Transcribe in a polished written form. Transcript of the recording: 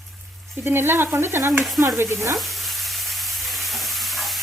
ಇದನ್ನೆಲ್ಲ ಹಾಕೊಂಡು ಚೆನ್ನಾಗಿ ಮಿಕ್ಸ್ ಮಾಡಬೇಕು ಇದನ್ನ.